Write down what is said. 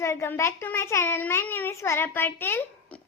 Welcome back to my channel. My name is Swara Patil.